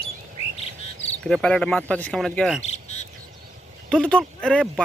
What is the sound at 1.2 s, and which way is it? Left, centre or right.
Speech, centre.